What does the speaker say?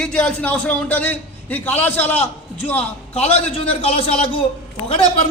చేయాల్సిన అవసరం ఉంటుంది. ఈ కళాశాల కాలేజీ జూనియర్ కళాశాలకు ఒకటే.